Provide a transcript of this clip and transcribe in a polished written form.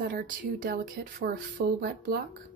That are too delicate for a full wet block.